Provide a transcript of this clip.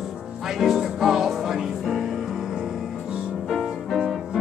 I used to call Funny Face.